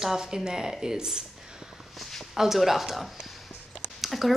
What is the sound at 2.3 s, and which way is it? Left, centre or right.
Speech, centre.